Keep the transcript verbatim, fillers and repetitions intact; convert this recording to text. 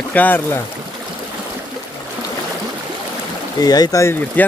Carla. Y ahí está divirtiendo.